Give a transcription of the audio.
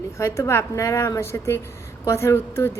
হয়তোবা আপনারা আমার সাথে কথার উত্তর।